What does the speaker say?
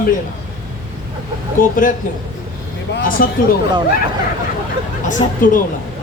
मिळेल कोपऱ्यात नेऊन असा तुडवला, असा तुडवला.